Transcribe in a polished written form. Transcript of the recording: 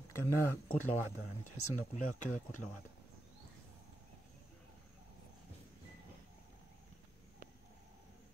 كأنها كتلة واحدة، يعني تحس إنها كلها كده كتلة واحدة.